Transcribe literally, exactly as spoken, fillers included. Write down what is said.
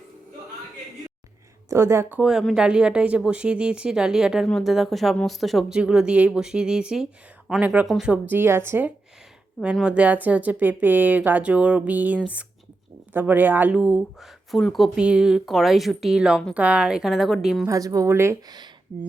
তো দেখো আমি ডালিয়াটাই যে বসিয়ে দিয়েছি, ডালিয়াটার মধ্যে দেখো সমস্ত সবজিগুলো দিয়েই বসিয়ে দিয়েছি। অনেক রকম সবজি আছে, এর মধ্যে আছে হচ্ছে পেঁপে, গাজর, বিনস, তারপরে আলু, ফুলকপি, কড়াইশুঁটি, লঙ্কা। আর এখানে দেখো ডিম ভাজবো বলে।